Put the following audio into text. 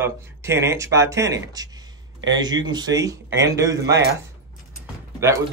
10 inch by 10 inch. As you can see and do the math, that would